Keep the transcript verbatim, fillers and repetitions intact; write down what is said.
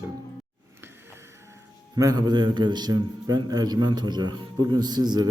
Merhaba değerli kardeşlerim, ben Ercüment Hoca. Bugün sizlere